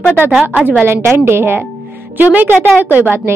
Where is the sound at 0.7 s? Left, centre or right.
Right.